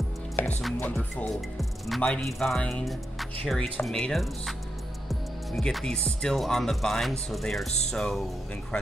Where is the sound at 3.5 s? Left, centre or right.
Left.